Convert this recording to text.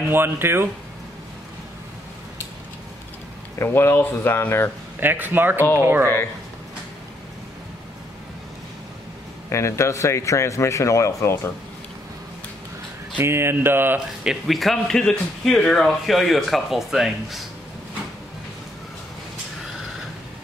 912. And what else is on there? Exmark and Toro. Okay. And it does say transmission oil filter. And if we come to the computer, I'll show you a couple things.